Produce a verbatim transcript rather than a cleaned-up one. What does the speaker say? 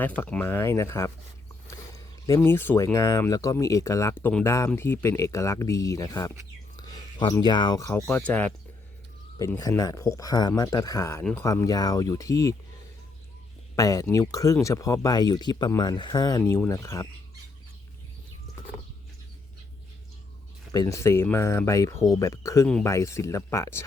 ฝักไม้นะครับ เล่มนี้สวยงามแล้วก็มีเอกลักษณ์ตรงด้ามที่เป็นเอกลักษณ์ดีนะครับ ความยาวเขาก็จะเป็นขนาดพกพามาตรฐาน ความยาวอยู่ที่ แปด นิ้วครึ่ง เฉพาะใบอยู่ที่ประมาณ ห้า นิ้วนะครับ เป็นเสมาใบโพแบบครึ่งใบศิลปะ